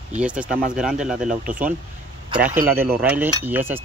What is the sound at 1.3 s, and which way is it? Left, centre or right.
Speech, right.